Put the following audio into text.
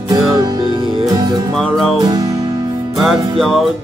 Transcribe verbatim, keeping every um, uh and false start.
You'll be here tomorrow, but you're.